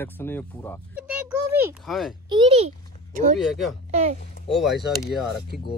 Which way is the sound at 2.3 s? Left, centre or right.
Centre.